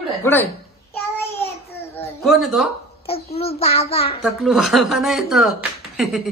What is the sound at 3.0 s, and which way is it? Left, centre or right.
A child's voice, centre.